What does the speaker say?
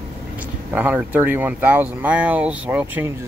Got 131,000 miles. Oil change